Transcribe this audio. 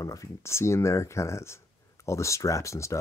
I don't know if you can see in there, kind of has all the straps.